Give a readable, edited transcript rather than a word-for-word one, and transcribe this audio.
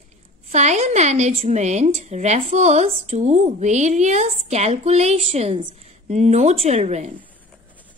File management refers to various calculations. No, children.